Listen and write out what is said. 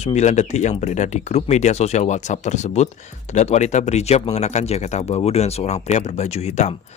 Detik yang beredar di grup media sosial WhatsApp tersebut, terlihat wanita berhijab mengenakan jaket abu-abu dengan seorang pria berbaju hitam.